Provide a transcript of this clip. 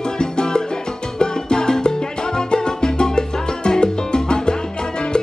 Que yo no quiero que tú me sales. Arranca de aquí.